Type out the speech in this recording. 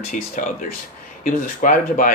To others. He was described by